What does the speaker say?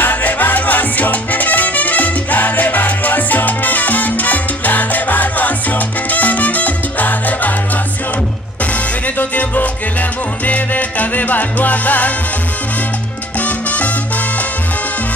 La devaluación, la devaluación, la devaluación, la devaluación. En estos tiempos que la moneda está devaluada.